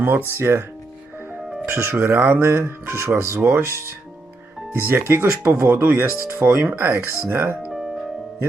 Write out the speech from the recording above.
Emocje, przyszły rany, przyszła złość i z jakiegoś powodu jest twoim ex, nie?